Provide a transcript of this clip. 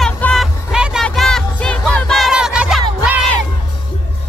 다 같이 골바로 가자.